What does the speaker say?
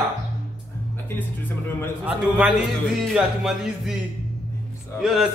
Lakini si tulisema tumemaliza. Hatumalizi, hatumalizi. Hiyo.